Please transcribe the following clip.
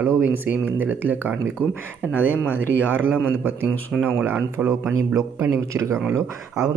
ஃபாலோவிங்ஸையும் இந்த இடத்துல காண்பிக்கும். அண்ட் அதே மாதிரி யாரெல்லாம் வந்து பார்த்தீங்கன்னு சொன்னால் அவங்கள அன்ஃபாலோ பண்ணி ப்ளாக் பண்ணி வச்சுருக்காங்களோ அவங்க.